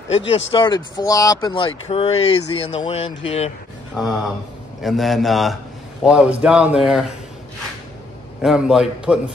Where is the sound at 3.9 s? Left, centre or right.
Centre.